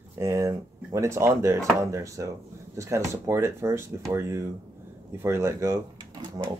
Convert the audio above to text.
And when it's on there, it's on there. So just kind of support it first before you let go. I'm gonna open.